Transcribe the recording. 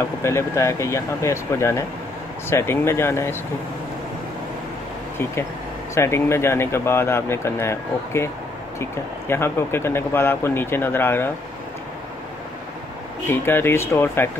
आपको पहले बताया कि यहाँ पे इसको जाना है, सेटिंग में जाना है इसको, ठीक है। सेटिंग में जाने के बाद आपने करना है ओके, ठीक है। यहाँ पे ओके करने के बाद आपको नीचे नज़र आ रहा है, ठीक है, रिस्टोर फैक्ट्री।